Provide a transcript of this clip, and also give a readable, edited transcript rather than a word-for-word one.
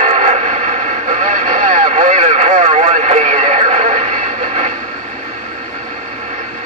Waving 4-1 to you there.